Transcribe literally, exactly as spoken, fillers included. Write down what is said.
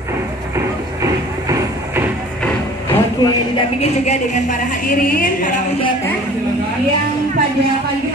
Oke, didampingi juga dengan para hadirin, para undangan yang pada pagi.